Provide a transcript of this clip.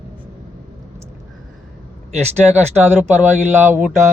ಎಷ್ಟೇ ಕಷ್ಟ ಆದರೂ ಪರವಾಗಿಲ್ಲ, ಊಟ.